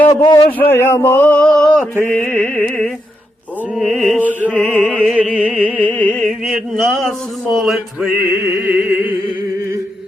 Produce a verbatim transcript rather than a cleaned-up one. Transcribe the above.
Божая мати, ці щирі від нас молитви.